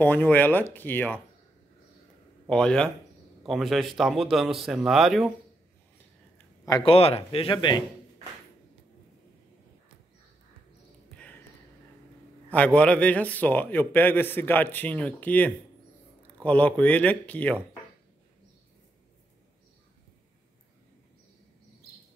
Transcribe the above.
Ponho ela aqui, ó. Olha como já está mudando o cenário. Agora, veja bem. Agora veja só, eu pego esse gatinho aqui, coloco ele aqui, ó.